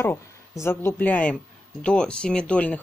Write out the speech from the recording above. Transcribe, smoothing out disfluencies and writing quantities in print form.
Заглубляем до семядольных.